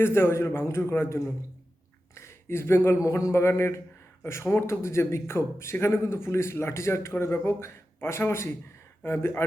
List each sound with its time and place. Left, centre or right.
0.0 s speech: left